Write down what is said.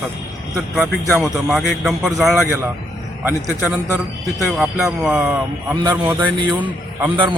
तिथं traffic jam होतं. मागे एक डंपर जाळला गेला आणि त्याच्यानंतर तिथे आपल्या आमदार महोदयांनी येऊन आमदार.